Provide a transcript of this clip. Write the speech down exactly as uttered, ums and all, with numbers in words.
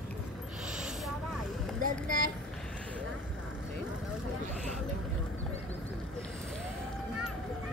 Đình nè.